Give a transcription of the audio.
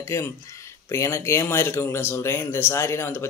இப்போ எனக்கு ஏன் மாதிரி இருக்கவங்களுக்கு நான் சொல்கிறேன், இந்த சாரியெல்லாம் வந்து.